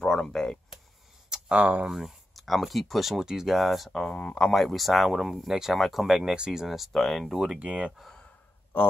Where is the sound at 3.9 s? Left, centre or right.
Centre.